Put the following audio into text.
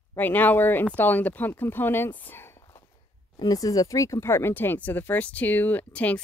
Right now we're installing the pump components, and this is a 3-compartment tank. So the first two tanks